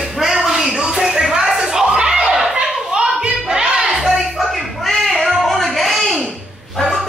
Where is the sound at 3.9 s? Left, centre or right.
Centre.